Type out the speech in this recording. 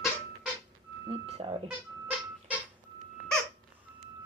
Oops, sorry.